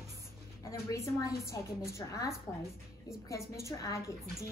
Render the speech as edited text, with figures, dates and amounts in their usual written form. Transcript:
And the reason why he's taken Mr. I's place is because Mr. I gets D.